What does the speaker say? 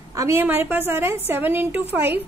अब ये हमारे पास आ रहा है 7 into 5।